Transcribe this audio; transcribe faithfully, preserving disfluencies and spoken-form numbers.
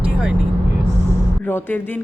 হয়নি। রথের দিন।